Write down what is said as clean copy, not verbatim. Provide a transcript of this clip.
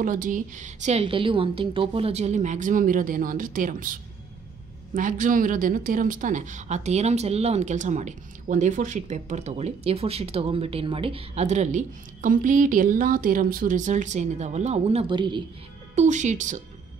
See, I tell you one thing. ಟೋಪಾಲಜಿಯಲ್ಲಿ maximum ಇರೋದೇನು ಅಂದರೆ theorems. Maximum ಇರೋದೇನು? Theorems ತಾನೆ. ಆ theorems ಎಲ್ಲ ಒಂದು ಕೆಲಸ ಮಾಡಿ, ಒಂದು A4 sheet paper ತೊಗೊಳ್ಳಿ. A4 sheet ತೊಗೊಂಬಿಟ್ಟು ಏನು ಮಾಡಿ, ಅದರಲ್ಲಿ ಕಂಪ್ಲೀಟ್ ಎಲ್ಲ ಥೇರಮ್ಸು ರಿಸಲ್ಟ್ಸ್ ಏನಿದಾವಲ್ಲ ಅವನ್ನ ಬರೀರಿ. 2 ಶೀಟ್ಸು.